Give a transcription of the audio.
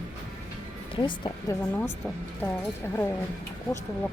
399 гривень. Коштувала.